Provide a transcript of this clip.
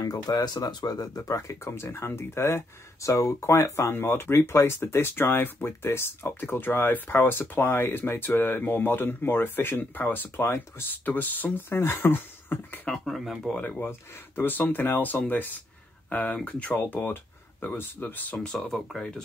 Angle there, so that's where the bracket comes in handy there. So quiet fan mod, replace the disk drive with this optical drive. Power supply is made to a more modern, more efficient power supply. There was something else, I can't remember what it was. There was something else on this control board that was some sort of upgrade as